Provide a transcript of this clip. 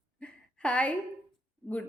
Hi, good.